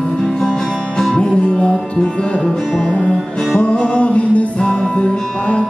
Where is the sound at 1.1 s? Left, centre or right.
Left.